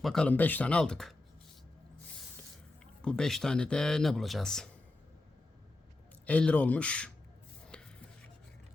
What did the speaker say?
Bakalım 5 tane aldık. Bu 5 tane de ne bulacağız? 50 lira olmuş.